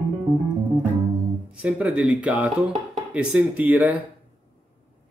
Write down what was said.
Sempre delicato e sentire.